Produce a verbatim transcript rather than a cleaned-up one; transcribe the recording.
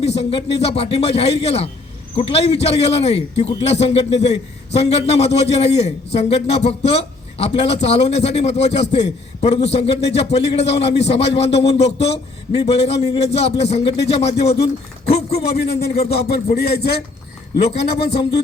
संघटनेचा पाठिंबा जाहीर केला. कुठलाही विचार केला नाही की कुठल्या संघटनेचा. संघटना महत्वाची नाही आहे, संघटना फक्त आपल्याला चालवण्यासाठी महत्वाची असते, परंतु संघटनेच्या पलीकडे जाऊन आम्ही समाज बांधव म्हणून बघतो. मी बळीराम इंगळेचं आपल्या संघटनेच्या माध्यमातून खूप खूप अभिनंदन करतो. आपण पुढे यायचंय, लोकांना पण समजून.